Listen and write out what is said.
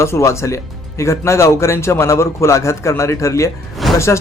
सुरुवात झाली आहे. ही घटना गावकऱ्यांच्या मनावर खोल आघात करणारी ठरली आहे. प्रशासनाने.